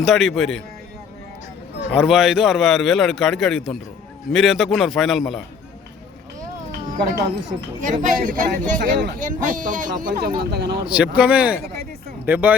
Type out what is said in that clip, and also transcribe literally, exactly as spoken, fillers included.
ఎంత అడిగిపోయి? అరవై ఐదు, అరవై ఆరు వేలు అడిగి కాడికి అడుగుతుండ్రు. మీరు ఎంతకున్నారు ఫైనల్ మళ్ళా? చెప్పుకోమే, డెబ్బై.